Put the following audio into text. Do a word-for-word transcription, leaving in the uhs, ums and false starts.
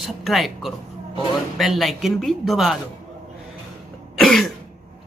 Subscribe करो और bell icon भी दबा दो।